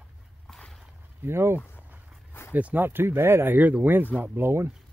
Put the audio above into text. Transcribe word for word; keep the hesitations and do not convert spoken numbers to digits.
You know, it's not too bad. I hear the wind's not blowing.